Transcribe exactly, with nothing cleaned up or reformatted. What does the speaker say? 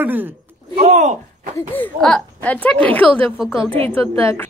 Oh! Uh, uh, technical difficulties with the.